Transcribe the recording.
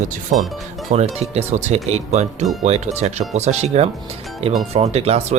হচ্ছে ফোনের থিকনেস হচ্ছে 8.2, ওয়েট হচ্ছে 185 গ্রাম এবং ফ্রন্টে গ্লাস।